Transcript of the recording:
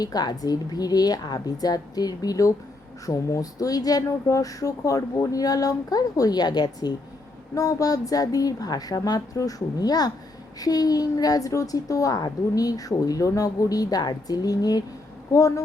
কাজের ভিড়ে আভিজাত্যের বিলোপ সমস্তই যেন হ্রস্ব খর্ব নিরলঙ্কার হইয়া গেছে। নবাবজাদির ভাষামাত্র শুনিয়া সেই ইংরাজ রচিত আধুনিক শৈলনগরী দার্জিলিংয়ের ঘন।